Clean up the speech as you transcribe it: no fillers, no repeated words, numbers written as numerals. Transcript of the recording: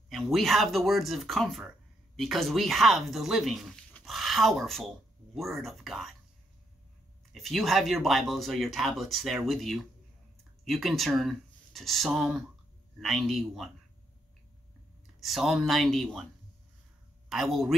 And we have the words of comfort because we have the living, powerful Word of God. If you have your Bibles or your tablets there with you, you can turn to Psalm 91. Psalm 91. I will read.